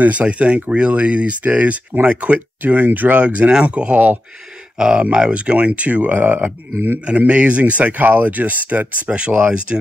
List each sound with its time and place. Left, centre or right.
0.0 s speech: right
4.7 s speech: centre